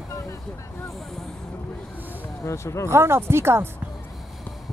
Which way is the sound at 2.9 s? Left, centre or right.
Right.